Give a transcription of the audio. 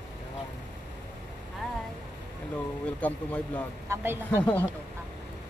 Yan. Hi. Hello, welcome to my vlog. Tambay lang kami dito. Tambay.